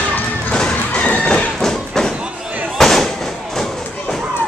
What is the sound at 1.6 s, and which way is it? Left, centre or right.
Thump, centre.